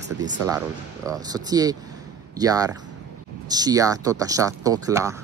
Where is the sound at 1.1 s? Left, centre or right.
Centre.